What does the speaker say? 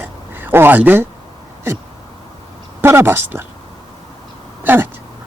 O halde para bastılar. Evet.